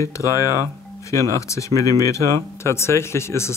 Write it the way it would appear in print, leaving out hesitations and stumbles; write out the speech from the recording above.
Dreier 84 mm. Tatsächlich ist es